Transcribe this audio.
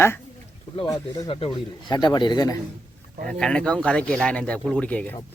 சொல்ல வார்த்தையில சட்டப்படி இருக்கு. சட்டப்படி இருக்குன்னு கணக்கும் கதைக்கல இந்த கூழ் குடிக்க.